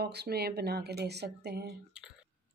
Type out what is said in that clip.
Box में बना के दे सकते हैं।